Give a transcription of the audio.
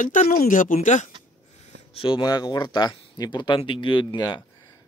Nagtanom gihapon ka. So mga kakwarta, importante gyud nga.